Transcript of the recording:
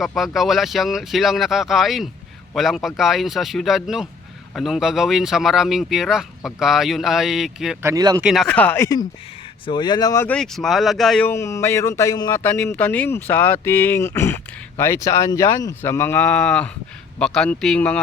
Kapag wala silang nakakain, walang pagkain sa syudad, no? Anong gagawin sa maraming pira pagka yun ay kanilang kinakain? So yan lang mga gawiks, mahalaga yung mayroon tayong mga tanim-tanim sa ating kahit saan dyan, sa mga bakanting mga